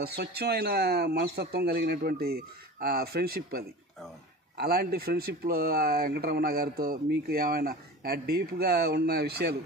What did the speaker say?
స్వచ్ఛమైన మనస్తత్వం కలిగినటువంటి ఫ్రెండ్షిప్ అది. అలాంటి ఫ్రెండ్షిప్లో వెంకటరమణ గారితో మీకు ఏమైనా డీప్గా ఉన్న విషయాలు?